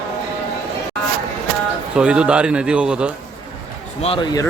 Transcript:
So ಇದು ದಾರಿ ನದಿ ಹೋಗೋದು. ಸುಮಾರು 2.